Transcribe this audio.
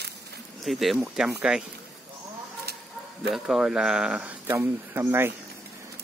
Thí điểm 100 cây để coi là trong năm nay.